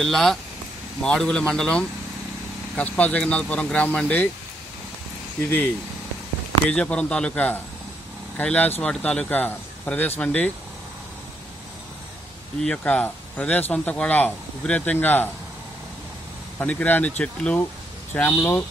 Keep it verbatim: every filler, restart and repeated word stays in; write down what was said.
జిల్లా మాడుగుల మండలం కస్బా జగన్నాథపురం గ్రామం అండి. ఇది కేజీపురం తాలూకా కైలాసవాటి తాలూకా ప్రదేశం అండి. ఈ యొక్క ప్రదేశం అంతా కూడా విపరీతంగా పనికిరాని చెట్లు చేమలు.